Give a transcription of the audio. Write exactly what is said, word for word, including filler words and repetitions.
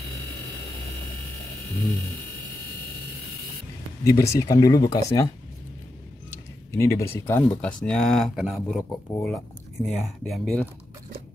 Hmm. Dibersihkan dulu bekasnya. Ini dibersihkan bekasnya karena abu rokok pula. Ini ya diambil.